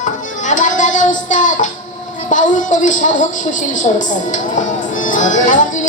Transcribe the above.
আমার দাদা উস্তাদ বাউল কবি সাধক সুশীল সরকার। আমার যিনি।